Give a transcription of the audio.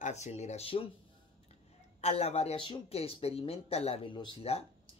Aceleración. A la variación que experimenta la velocidad.